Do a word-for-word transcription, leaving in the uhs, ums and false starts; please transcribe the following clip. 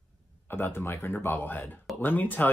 about the Mike Rinder bobblehead. Let me tell